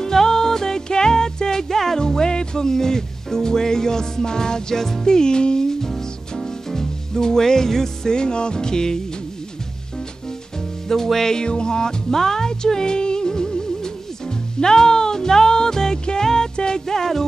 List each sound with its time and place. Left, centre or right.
0.0 s music: centre
2.0 s music: left
8.1 s music: left
11.1 s music: centre
11.3 s music: left
16.8 s music: centre